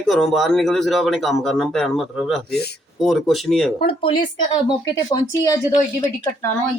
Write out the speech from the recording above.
گھروں باہر نکلدے، صرف اپنے کم کرنا بھین مطلب رکھدے آ، ہور کچھ نہیں ہیگا۔ ہن پولیس موقعے تے پہنچی آ جدوں ایڈی وڈی گھٹنا نوں؟